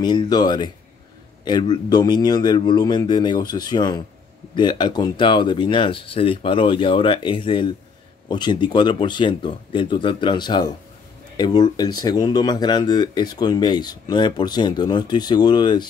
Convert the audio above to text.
Mil dólares. El dominio del volumen de negociación al contado de Binance se disparó y ahora es del 84% del total transado. El segundo más grande es Coinbase, 9%. No estoy seguro de